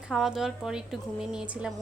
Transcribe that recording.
খাওয়া দাওয়ার পর একটু ঘুমিয়ে নিয়েছিলাম।